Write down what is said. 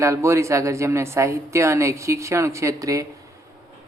બોરીસાગર, જેમને સાહિત્ય અને શિક્ષણ ક્ષેત્રે.